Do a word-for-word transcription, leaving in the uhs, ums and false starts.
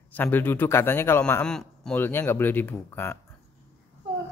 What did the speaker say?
Sambil duduk katanya kalau maem mulutnya nggak boleh dibuka.